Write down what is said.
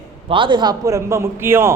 பாதுகாப்பு ரொம்ப முக்கியம்.